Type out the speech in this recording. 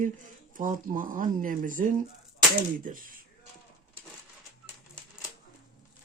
Fatma annemizin elidir.